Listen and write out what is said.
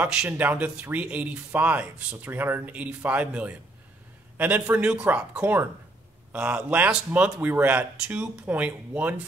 Down to 385, so 385 million. And then for new crop, corn. Last month we were at 2.14.